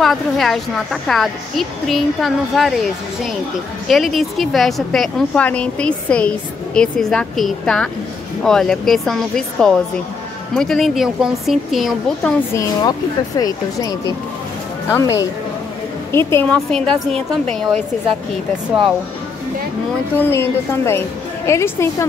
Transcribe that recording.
R$ 4 no atacado e 30 no varejo, gente. Ele diz que veste até 1,46 esses daqui, tá? Olha, porque são no viscose. Muito lindinho, com um cintinho, um botãozinho. Ó que perfeito, gente. Amei. E tem uma fendazinha também, ó, esses aqui, pessoal. Muito lindo também. Eles têm também.